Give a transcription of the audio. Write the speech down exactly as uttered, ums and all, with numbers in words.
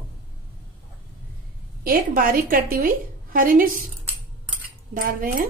एक बारीक कटी हुई हरी मिर्च डाल रहे हैं।